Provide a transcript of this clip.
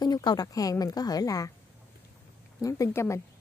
Có nhu cầu đặt hàng mình có thể là nhắn tin cho mình.